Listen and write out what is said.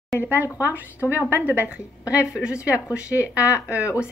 N'allez pas le croire, je suis tombée en panne de batterie. Bref, je suis accrochée au